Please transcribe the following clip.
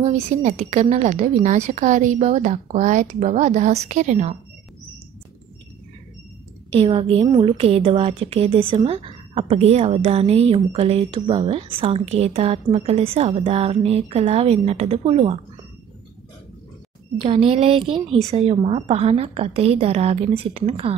විසින් ඇති කරන ලද විනාශකාරී බව දක්වා ඇති බව අදහස් කෙරෙනවා. ඒ වගේම මුළු ඛේදවාචකය දෙසම අපගේ අවධානය යොමු කළ යුතු බව සංකේතාත්මක ලෙස අවධාරණය කළා වෙන්නටද පුළුවන්. ජනේලයකින් හිස යොමා පහනක් අතෙහි දරාගෙන සිටින.